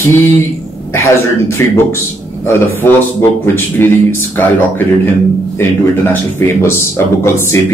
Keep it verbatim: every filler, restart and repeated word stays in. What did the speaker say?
He has written three books. Uh, the first book, which really skyrocketed him into international fame, was a book called Sapiens.